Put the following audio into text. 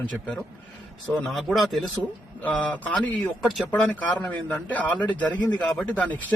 చెప్పారు. సో నాకు కూడా తెలుసు, కానీ ఈ ఒక్కటి చెప్పడానికి కారణం ఏంటంటే ఆల్రెడీ జరిగింది కాబట్టి దాన్ని.